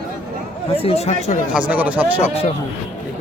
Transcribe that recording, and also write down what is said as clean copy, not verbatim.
খাসি 700 টাকা। খাজনা কত? 700? হ্যাঁ।